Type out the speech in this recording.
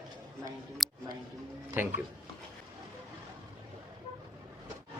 Thank you.